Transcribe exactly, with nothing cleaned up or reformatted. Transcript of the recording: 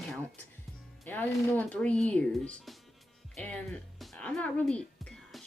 Count. And I've been doing three years. And I'm not really, gosh.